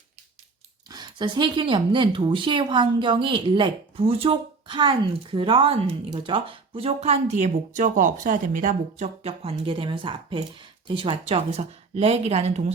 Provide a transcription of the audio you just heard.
그래서 세균이 없는 도시의 환경이 lack, 부족한 그런 이거죠. 부족한 뒤에 목적어 없어야 됩니다. 목적격 관계대명사 앞에 대시 왔죠. 그래서 lack이라는 동사.